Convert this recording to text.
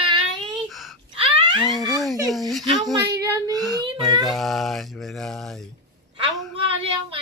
ไม่ได้ไง เอาใหม่เดี๋ยวนี้ ไม่ได้ ไม่ได้ ถามคุณพ่อที่เอาใหม่